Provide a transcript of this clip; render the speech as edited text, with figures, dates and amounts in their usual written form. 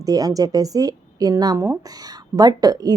అని చెప్పేసి విన్నాము. బట్.